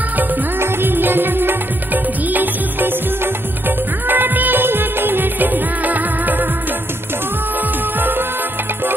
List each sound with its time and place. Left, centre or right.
0.6 s music: right
3.6 s music of bollywood: right